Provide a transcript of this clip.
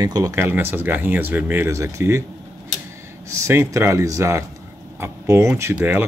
Colocar ela nessas garrinhas vermelhas aqui. Centralizar a ponte dela.